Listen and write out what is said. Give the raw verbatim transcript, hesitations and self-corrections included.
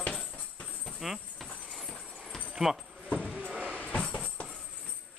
Hmm? Come on.